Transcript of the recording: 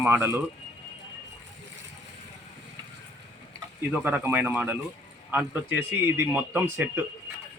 Model, ఇది ఒక రకమైన మోడలు. అంటొచ్చేసి ఇది మొత్తం సెట్.